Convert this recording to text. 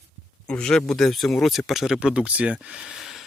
Вже буде в цьому році перша репродукція.